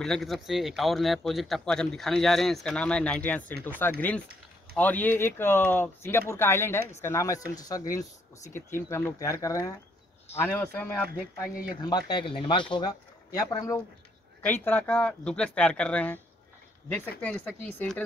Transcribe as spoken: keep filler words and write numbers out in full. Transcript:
Builder की तरफ से एक और नया प्रोजेक्ट आपको आज हम दिखाने जा रहे हैं। इसका नाम है ninety nine Sentosa Green's और ये एक सिंगापुर का आइलैंड है, इसका नाम है सेंटोसा ग्रीन्स। उसी के थीम पे हम लोग तैयार कर रहे हैं। आने वाले समय में आप देख पाएंगे ये धनबाद का एक लैंडमार्क होगा। यहाँ पर हम लोग कई तरह का डुप्लेक्स तैयार कर रहे हैं। देख सकते हैं जैसा कि इस एंट्रेंस।